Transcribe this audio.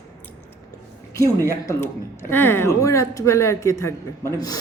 কেউ নেই, একটা লোক নেই, একটা কুকুরও হ্যাঁ, ওই নেই। রাত্রিবেলায় আর কে থাকবে? মানে।